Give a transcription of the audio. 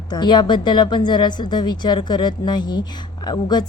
याबद्दल आपण जरासुद्धा विचार करत नाही. उगाच.